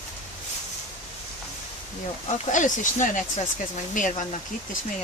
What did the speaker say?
Jó, akkor először is nagyon egyszerűen ezt kezdem, hogy miért vannak itt, és miért.